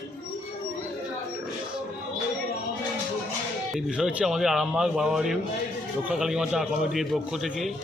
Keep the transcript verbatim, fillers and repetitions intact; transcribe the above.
এই বিষয় হচ্ছে, আমাদের আরামবাগ বারোয়ারি রক্ষাকালী মাতা কমিটির পক্ষ থেকে।